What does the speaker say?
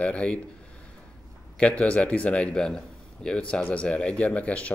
Terheit. 2011-ben ugye 500 000 egygyermekes.